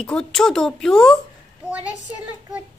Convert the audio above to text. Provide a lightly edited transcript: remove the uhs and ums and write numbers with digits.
কি করছো দপলু? পড়াশোনা করছি।